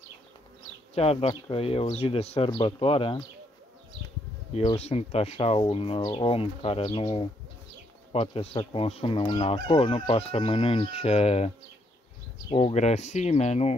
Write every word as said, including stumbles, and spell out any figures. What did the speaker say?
Chiar dacă e o zi de sărbătoare, eu sunt așa un om care nu poate să consume un alcool, nu poate să mănânce o grăsime, nu.